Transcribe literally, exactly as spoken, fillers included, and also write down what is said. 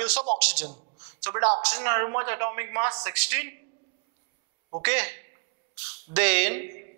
Of oxygen. So beta, oxygen how much atomic mass? sixteen. Okay. Then.